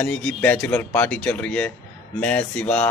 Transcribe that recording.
की bachelor party चल रही है। मैं, शिवा।